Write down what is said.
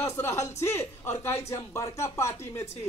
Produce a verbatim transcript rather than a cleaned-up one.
हंस रहल छी और कहै छी हम बड़का पार्टी में छी।